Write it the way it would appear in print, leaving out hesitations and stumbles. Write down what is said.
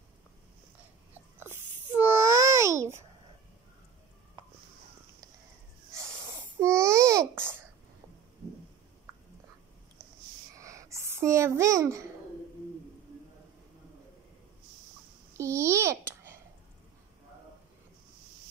5, 6, 7, 8.